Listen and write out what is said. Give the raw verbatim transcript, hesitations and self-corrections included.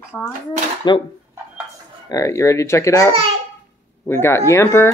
Nope. All right, you ready to check it out? We've got Yamper.